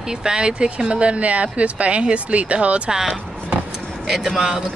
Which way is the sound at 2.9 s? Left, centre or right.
Centre.